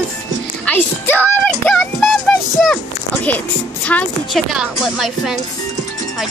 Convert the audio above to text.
I still haven't got membership! Okay, it's time to check out what my friends are.